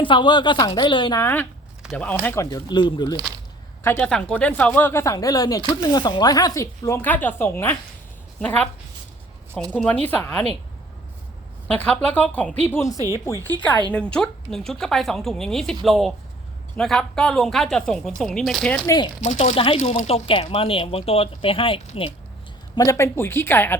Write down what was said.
Flower ก็สั่งได้เลยนะ เดี๋ยวเอาให้ก่อนเดี๋ยวลืมเดี๋ยวลืม ใครจะสั่ง Golden Flower ก็สั่งได้เลยเนี่ยชุดหนึ่ง250 รวมค่าจัดส่ง นะครับ ของคุณวนิสานี่ นะครับ แล้วก็ของพี่พูนศรีปุ๋ยขี้ไก่หนึ่งชุดหนึ่งชุดก็ไป2ถุงอย่างนี้10โล นะครับ ก็รวมค่าจัดส่งขนส่งนี่แมคเพสนี่บางโตจะให้ดูบางโตแกะมาเนี่ยบางโตไปให้เนี่ย มันจะเป็นปุ๋ยขี้ไก่อัด